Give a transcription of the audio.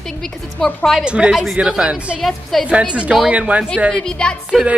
Thing because it's more private. 2 days we get a fence. Say yes because I don't even know Fence is going in Wednesday. If it'd be that secretive.